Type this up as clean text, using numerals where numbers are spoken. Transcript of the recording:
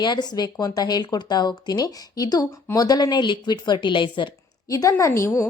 ತಯಾರಿಸಬೇಕು ಅಂತ ಹೇಳ್ಕೊಡ್ತಾ ಹೋಗ್ತೀನಿ. ಇದು ಮೊದಲನೇ ಲಿಕ್ವಿಡ್ ಫರ್ಟಿಲೈಸರ್. ಇದನ್ನು ನೀವು